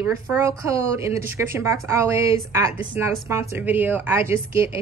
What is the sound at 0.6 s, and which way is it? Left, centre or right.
A woman's voice, centre.